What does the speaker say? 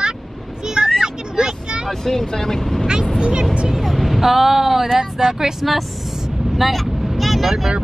See that black and white guy? I see him, Sammy. I see him too. Oh, that's the Christmas night. Yeah, Nightmare.